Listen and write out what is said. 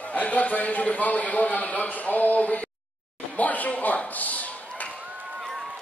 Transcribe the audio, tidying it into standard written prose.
And Duck fans, you can follow along on the Ducks all week. Martial arts.